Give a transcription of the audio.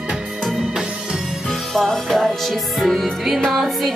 Пока часы 12.